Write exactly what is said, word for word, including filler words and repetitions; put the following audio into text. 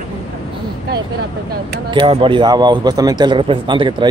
Qué barbaridad, va. Supuestamente el representante que trae.